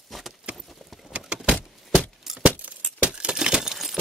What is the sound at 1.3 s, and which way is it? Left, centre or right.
Vehicle, right.